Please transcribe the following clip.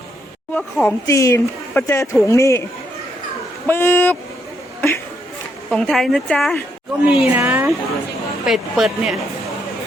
ว่าของจีนมาเจอถุงนี่ ปึ๊บ ของไทยนะจ๊ะ ก็มีนะ เป็ดเปิดเนี่ย